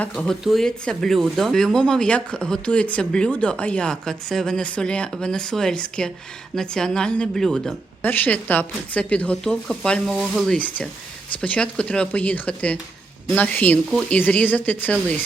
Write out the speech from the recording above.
Як готується блюдо. Повімо вам, як готується блюдо аяка. Це венесуельське національне блюдо. Перший етап – це підготовка пальмового листя. Спочатку треба поїхати на фінку і зрізати це листя.